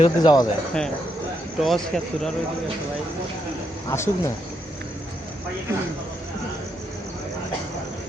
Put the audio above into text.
যদি যাওয়া যায়। হ্যাঁ, টস খেতুরার ওইদিকে সবাই। আসুক না।